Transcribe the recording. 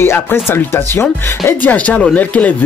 Et après salutation, elle dit à Charles qu'elle est